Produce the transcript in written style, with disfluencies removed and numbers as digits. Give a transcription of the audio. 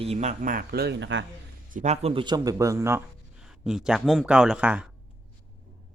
ดีมากๆเลยนะคะ สิพาคุณผู้ชมไปเบิงเนาะ นี่จากมุมเก่าแล้วค่ะ